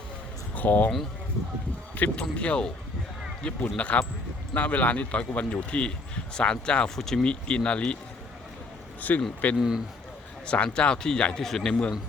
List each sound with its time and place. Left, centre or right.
0.5 s speech: left
2.2 s speech: centre
9.0 s speech: left
9.6 s speech: centre
10.4 s speech: centre